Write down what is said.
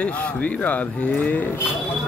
Shri Radhe.